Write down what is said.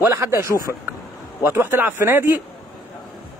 ولا حد هيشوفك، وهتروح تلعب في نادي.